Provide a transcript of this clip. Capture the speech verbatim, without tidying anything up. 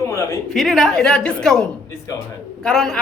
আমি ফ্রি না, এটা ডিসকাউন্ট। ডিসকাউন্ট, হ্যাঁ। কারণ।